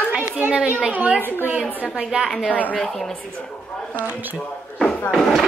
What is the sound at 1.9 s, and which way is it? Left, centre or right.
Speech, centre.